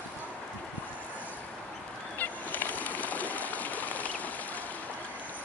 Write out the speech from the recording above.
(no speech)